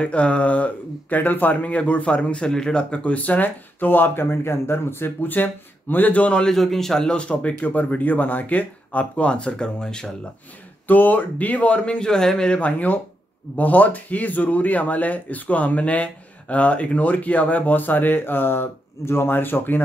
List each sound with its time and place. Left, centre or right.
0.0 s speech: left
6.4 s a man's voice: centre
7.1 s speech: left
7.6 s speech: left; by 10.1 s centre
10.9 s speech: left; by 12.5 s centre
12.5 s speech: left